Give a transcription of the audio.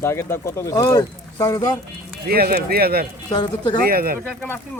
দাগের দাগ কত? ওই 4000। 2000, 2000। 4000 টাকা। 2000।